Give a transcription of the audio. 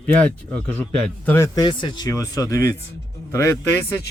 5, кажу 5, 3 тисячі, ось все, дивіться. 3 тисячі.